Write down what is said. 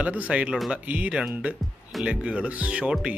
വലത് സൈഡിലുള്ള ഈ രണ്ട് ലെഗുകൾ ഷോർട്ട്.